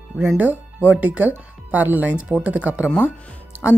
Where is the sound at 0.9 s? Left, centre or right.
Right.